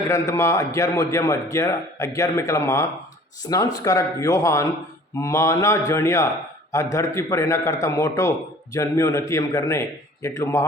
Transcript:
ગ્રંથમાં 11મો અધ્યાયમાં 11મી કલમમાં સ્નાનસ્કારક યોહાન માના જણ્યા આ ધરતી પર એના કરતાં મોટો જન્મ્યો નથી એમ કરીને એટલું મહાન.